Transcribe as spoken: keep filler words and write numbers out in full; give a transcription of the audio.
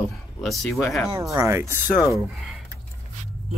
Let's see what happens. All right, so.